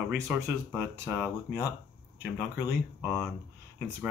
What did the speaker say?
Resources, but look me up, Jim Dunkerley, on Instagram.